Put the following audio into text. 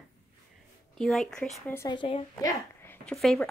Do you like Christmas, Isaiah? Yeah. What's your favorite